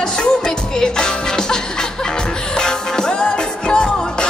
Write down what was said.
Der Schuh mitgeht. World is cold.